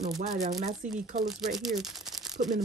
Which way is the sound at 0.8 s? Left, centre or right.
Centre.